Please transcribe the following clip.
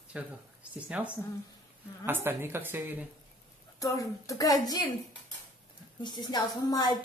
Че ты, стеснялся? Остальные как себя вели? Тоже. Только один не стеснялся, мальчик.